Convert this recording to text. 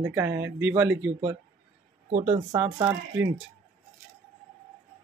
लिखा है दिवाली के ऊपर कॉटन 60-60 प्रिंट।